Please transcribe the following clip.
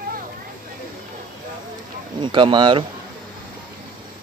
Um Camaro.